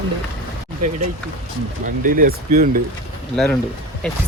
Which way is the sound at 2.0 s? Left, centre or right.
Right.